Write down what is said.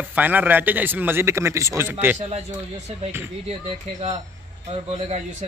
Final rate है या इसमें मज़ीद भी कमी पेश हो सकती है? माशाल्लाह, जो यूसुफ भाई की वीडियो देखेगा और बोलेगा यूसुफ।